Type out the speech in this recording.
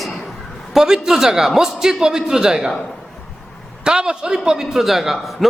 পবিত্র জায়গা, মসজিদ পবিত্র জায়গা, কাবা শরীফ পবিত্র জায়গা।